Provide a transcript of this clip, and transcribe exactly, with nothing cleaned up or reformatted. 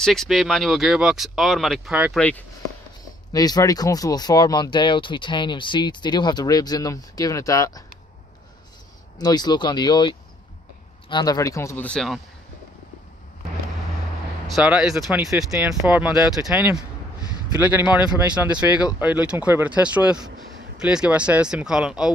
Six-speed manual gearbox, automatic park brake. These very comfortable Ford Mondeo titanium seats. They do have the ribs in them, giving it that nice look on the eye, and they're very comfortable to sit on. So that is the twenty fifteen Ford Mondeo Titanium. If you'd like any more information on this vehicle or you'd like to inquire about a test drive, please give our sales team a call on oh.